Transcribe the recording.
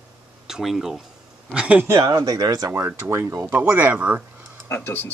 Twingle. Yeah, I don't think there is a word twingle, but whatever. That doesn't